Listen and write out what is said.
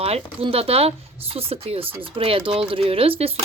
Bunda da su sıkıyorsunuz. Buraya dolduruyoruz ve su